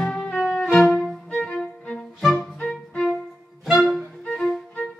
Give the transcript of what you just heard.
(no speech)